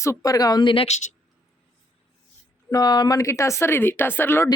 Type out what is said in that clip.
సూపర్గా ఉంది. నెక్స్ట్ మనకి టస్సర్, ఇది టస్సర్లో.